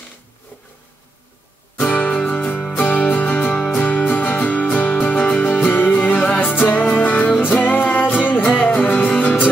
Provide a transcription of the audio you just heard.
Here I stand, hand in hand.